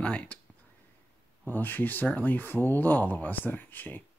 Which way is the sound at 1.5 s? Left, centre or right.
Left.